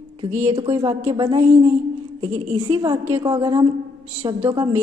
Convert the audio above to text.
क्योंकि ये तो कोई वाक्य बना ही नहीं। लेकिन इसी वाक्य को अगर हम शब्दों का मेल